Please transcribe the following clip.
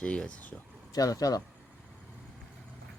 ঠিক আছে, চল। চলো চলো।